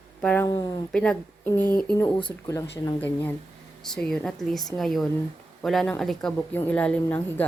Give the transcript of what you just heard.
Parang inuusod ko lang siya ng ganyan. So yun, at least ngayon, wala nang alikabok yung ilalim ng higa.